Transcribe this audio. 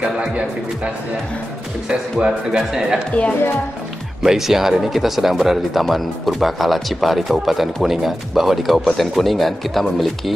Lagi aktivitasnya. Sukses buat tugasnya ya. Iya. Baik, siang hari ini kita sedang berada di Taman Purbakala Cipari, Kabupaten Kuningan. Bahwa di Kabupaten Kuningan kita memiliki